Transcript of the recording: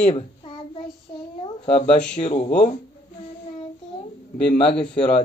فبشره بمغفرة۔